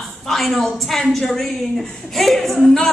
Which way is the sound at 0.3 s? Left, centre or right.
Centre.